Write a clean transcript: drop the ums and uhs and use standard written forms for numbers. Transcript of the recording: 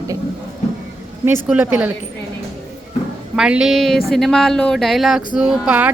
మీ స్కూల్లో పిల్లలకి మళ్ళీ సినిమాల్లో డైలాగ్స్.